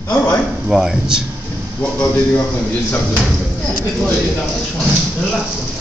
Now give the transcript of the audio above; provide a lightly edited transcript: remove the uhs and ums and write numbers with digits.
All right. Right. What did you have then? You just have the Yeah, before you got this one, the last one.